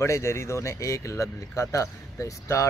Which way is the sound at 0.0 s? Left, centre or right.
Left.